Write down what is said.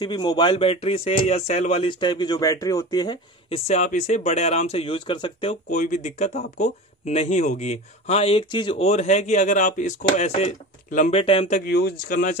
भी mobile battery से या सेल वाली इस टाइप की जो बैटरी होती है, इससे आप इसे बड़े आराम से यूज कर सकते हो, कोई भी दिक्कत आपको नहीं होगी। हाँ, एक चीज और है कि अगर आप इसको ऐसे लंबे टाइम तक यूज करना